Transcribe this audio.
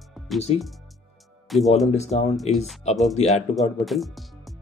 You see, the volume discount is above the add to cart button.